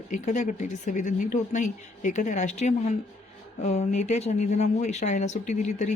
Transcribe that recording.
एखाद्या घटनेचे संवेदन नीट होत नाही. एखाद्या राष्ट्रीय महान नेत्याच्या निधनामुळे शाळेला सुट्टी दिली तरी.